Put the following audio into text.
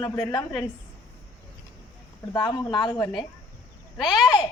ఇప్పుడు వెళ్ళాం ఫ్రెండ్స్. ఇప్పుడు దాముకు 4 అన్నీ రే.